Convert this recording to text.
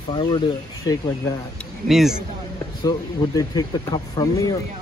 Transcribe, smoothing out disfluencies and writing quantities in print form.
If I were to shake like that, Means so would they take the cup from me? Or?